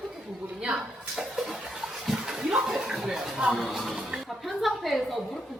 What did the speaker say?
어떻게 구부리냐? 이렇게 구부려요. 다 편 상태에서 무릎을.